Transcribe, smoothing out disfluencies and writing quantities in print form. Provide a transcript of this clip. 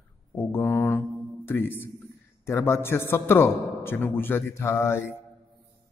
29. ત્યારબાદ છે સત્ર, જેનું ગુજરાતી થાય.